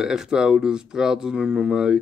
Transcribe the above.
Echte ouders praten nu met mij.